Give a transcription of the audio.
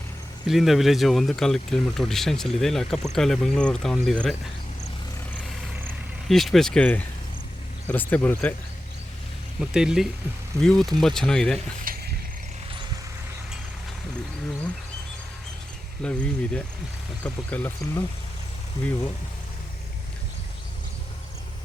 ಇಲ್ಲಿಂದ village 1.25 kilometre ಡಿಸ್ಟೆನ್ಸಲ್ಲಿದೆ. ಇಲ್ಲಿ ಅಕ್ಕಪಕ್ಕ ಎಲ್ಲ ಬೆಂಗಳೂರು ತಗೊಂಡಿದ್ದಾರೆ. ಈಸ್ಟ್ ಫೇಸ್ಗೆ ರಸ್ತೆ ಬರುತ್ತೆ. ಮತ್ತು ಇಲ್ಲಿ ವ್ಯೂ ತುಂಬ ಚೆನ್ನಾಗಿದೆ. ವ್ಯೂ ಎಲ್ಲ ವ್ಯೂ ಇದೆ. ಅಕ್ಕಪಕ್ಕ ಎಲ್ಲ ಫುಲ್ಲು ವ್ಯೂ.